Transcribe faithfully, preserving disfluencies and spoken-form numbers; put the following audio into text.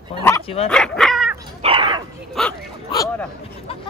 こんにちは。ほら。